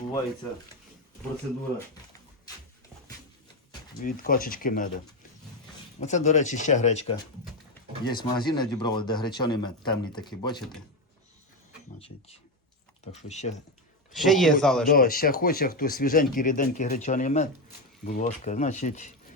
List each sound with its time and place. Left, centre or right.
4.0 s speech: left
6.0 s a man's voice: left
11.9 s speech: centre
14.1 s speech: centre
14.8 s speech: left